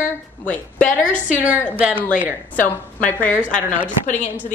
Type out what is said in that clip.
Wait, better sooner than later. So my prayers, I don't know, just putting it into the